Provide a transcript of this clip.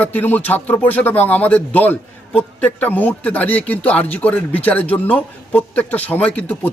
তৃণমূল ছাত্র পরিষদ এবং আমাদের দল প্রত্যেকটা মুহূর্তে দাঁড়িয়ে কিন্তু আরজিকরের বিচারের জন্য প্রত্যেকটা সময় কিন্তু।